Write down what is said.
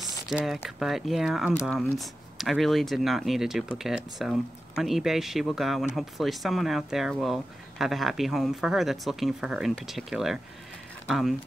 Stick, but yeah, I'm bummed. I really did not need a duplicate, so on eBay she will go, and hopefully someone out there will have a happy home for her that's looking for her in particular.